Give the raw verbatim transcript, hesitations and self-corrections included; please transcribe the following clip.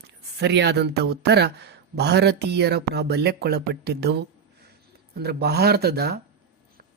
ಸರಿಯಾದಂಥ ಉತ್ತರ ಭಾರತೀಯರ ಪ್ರಾಬಲ್ಯಕ್ಕೊಳಪಟ್ಟಿದ್ದವು. ಅಂದರೆ ಭಾರತದ.